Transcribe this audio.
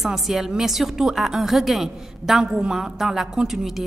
Essentiel, mais surtout à un regain d'engouement dans la continuité.